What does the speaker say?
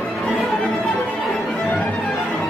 (no speech)